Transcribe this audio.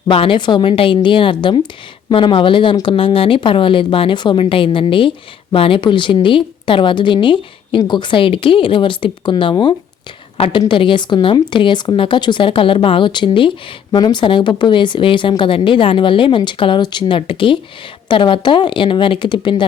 బాగానే ఫర్మెంట్ అయింది అని అర్థం. మనం అవ్వలేదు అనుకున్నాం కానీ పర్వాలేదు, బాగానే ఫర్మెంట్ అయిందండి, బాగానే పులిచింది. తర్వాత దీన్ని ఇంకొక సైడ్కి రివర్స్ తిప్పుకుందాము. అట్టుని తిరిగేసుకుందాం. తిరిగేసుకున్నాక చూసారా కలర్ బాగా వచ్చింది. మనం శనగపప్పు వేసాం కదండి, దానివల్లే మంచి కలర్ వచ్చింది అట్టుకి. తర్వాత వెనక్కి తిప్పిన.